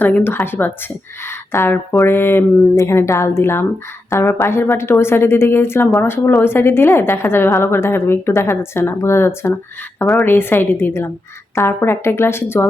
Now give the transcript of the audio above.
না, কিন্তু হাসি পাচ্ছে। তারপরে এখানে ডাল দিলাম। তারপর পাশের বাটিটা ওই সাইডে দিতে গিয়েছিলাম, বড়মাসি বললো ওই সাইডে দিলে দেখা যাবে, ভালো করে দেখা যাবে, একটু দেখা যাচ্ছে না, বোঝা যাচ্ছে না। তারপর আবার এই সাইডে দিয়ে দিলাম। তারপর একটা গ্লাসে জল।